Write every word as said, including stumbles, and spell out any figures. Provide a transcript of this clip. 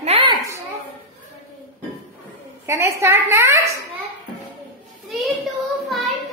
Next. Can I start next? Three, two, five.